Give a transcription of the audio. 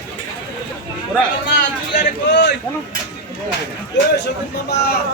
ওরা।